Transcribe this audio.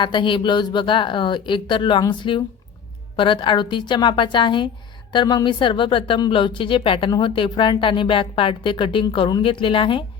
आता हे ब्लाऊज बघा, एकतर लाँग स्लीव, परत 38च्या मापाचा आहे. तर मग मी सर्वप्रथम ब्लाऊजचे जे पॅटर्न होते, फ्रंट आणि बॅक पार्ट, ते कटिंग करून घेतलेलं आहे.